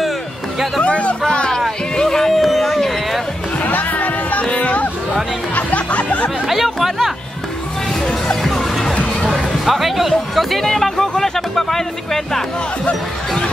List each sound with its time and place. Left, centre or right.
0.8 s speech: left
2.0 s a sound: centre
3.5 s music: left
6.4 s speech: centre
8.5 s music: centre
9.3 s speech: centre